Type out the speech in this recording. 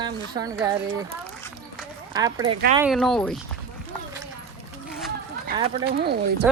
આમ શણગારે. આપણે કાંઈ ન હોય, આપણે શું હોય તો.